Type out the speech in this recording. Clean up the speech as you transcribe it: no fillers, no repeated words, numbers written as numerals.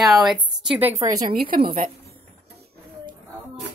No, it's too big for his room. You can move it.